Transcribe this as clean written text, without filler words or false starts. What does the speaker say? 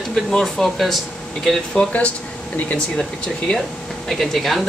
Little bit more focused. You get it focused and you can see the picture here. I can take another.